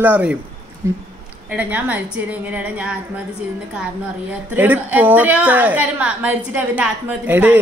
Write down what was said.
അറിയും. എടാ ഞാൻ മരിച്ചതിന് എങ്ങനെയാണ് ഞാൻ ആത്മഹത്യ ചെയ്തതിന്റെ കാരണം അറിയാ? എടി എത്രയോ ആൾക്കാർ മരിച്ചിട്ട് അവന്റെ ആത്മഹത്യ.